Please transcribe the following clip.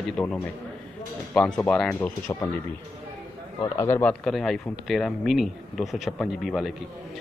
जी दोनों में, 512 and 256 GB। और अगर बात करें आईफोन 13 मिनी 256 GB वाले की,